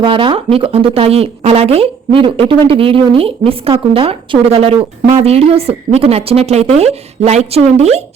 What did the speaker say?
ద్వారా మీకు అందుతాయి. అలాగే మీరు ఎటువంటి వీడియోని మిస్ కాకుండా చూడగలరు. మా వీడియోస్ మీకు నచ్చినట్లయితే లైక్ చేయండి.